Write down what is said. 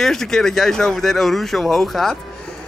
Eerste keer dat jij zo meteen Eau Rouge omhoog gaat.